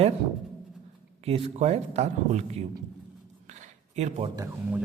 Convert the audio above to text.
কে square তার whole cube. এরপর দেখো মজা।